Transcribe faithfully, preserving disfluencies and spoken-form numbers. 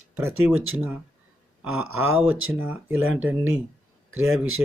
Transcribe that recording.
ప్రతి వచ్చిన, ఆ ఆ వచ్చిన ఇలాంటివన్నీ క్రియా విశేష.